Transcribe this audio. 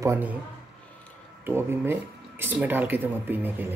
पानी है, तो अभी मैं इसमें डाल के दूँगा पीने के लिए।